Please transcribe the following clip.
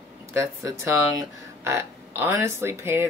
That's the tongue. I honestly painted